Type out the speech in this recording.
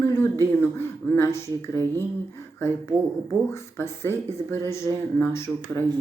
Людину в нашій країні. Хай Бог спасе і збереже нашу країну.